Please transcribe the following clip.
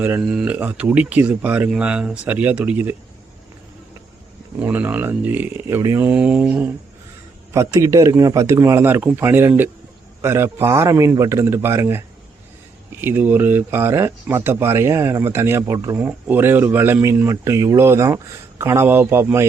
2 துடிக்குது பாருங்களேன், சரியாக துடிக்குது. 3 4 5 எப்படியும் 10 கிட்டே இருக்குங்க. 10க்கு மேலே தான் இருக்கும். 12 வேறு பாறை மீன் பட்டிருந்துட்டு பாருங்கள். இது ஒரு பாறை, மற்ற பாறையை நம்ம தனியாக போட்டுருவோம். ஒரே ஒரு வெலை மீன் மட்டும். இவ்வளோ தான். கனவாவை பார்ப்போமா.